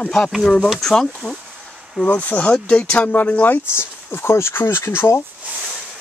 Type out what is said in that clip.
I'm popping the remote trunk, remote for the hood, daytime running lights, of course cruise control.